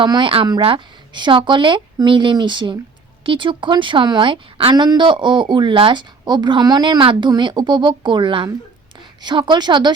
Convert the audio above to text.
সময় আমরা সকলে মিলেমিশে কিছুক্ষণ সময় আনন্দ ও উল্লাস ও ভ্রমণের মাধ্যমে উপভোগ করলাম। সকল সদস্য।